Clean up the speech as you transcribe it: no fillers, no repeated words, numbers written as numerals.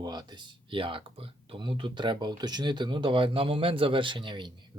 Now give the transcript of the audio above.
Якби. Тому тут треба уточнити, ну давай на момент завершення війни.